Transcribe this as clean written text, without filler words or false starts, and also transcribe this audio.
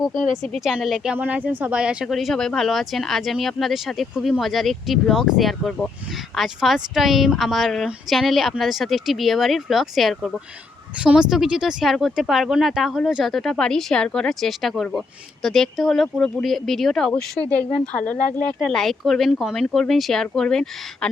Cooking recipe চ্যানেলে। কেমন আছেন সবাই? আশা করি সবাই ভালো আছেন। আজ আমি আপনাদের সাথে খুবই মজার একটি ব্লগ শেয়ার করব। আজ ফার্স্ট টাইম আমার চ্যানেলে আপনাদের সাথে একটি বিয়েবাড়ির ব্লগ শেয়ার করব। সমস্ত কিছু তো শেয়ার করতে পারবো না, তাহলেও যতটা পারি শেয়ার করার চেষ্টা করব। তো দেখতে হলো পুরো ভিডিওটা অবশ্যই দেখবেন, ভালো লাগলে একটা লাইক করবেন, কমেন্ট করবেন, শেয়ার করবেন। আর